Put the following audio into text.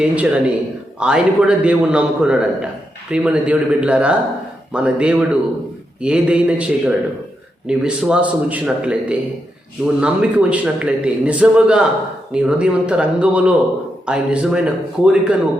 చేయించాడని ఆయన కూడా దేవుడు నమ్ముకున్నాడంట. ప్రియమైన దేవుడి బిడ్డలారా, మన దేవుడు ఏదైనా చేయగలడు. నీ విశ్వాసం ఉంచినట్లయితే, నువ్వు నమ్మిక ఉంచినట్లయితే, నిజముగా నీ హృదయమంత రంగములో ఆయన నిజమైన కోరిక నువ్వు.